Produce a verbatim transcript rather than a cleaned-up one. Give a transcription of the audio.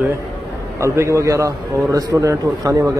है अल्बेक वगैरह और रेस्टोरेंट और खाने वगैरह।